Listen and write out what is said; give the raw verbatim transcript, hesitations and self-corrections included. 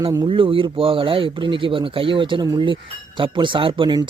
ஆனால் முள் உயிர் போகலை. எப்படி நிற்க பாருங்க. கையை வச்சோன்னா முள் தப்புன்னு ஷார்ப்பாக நின்று.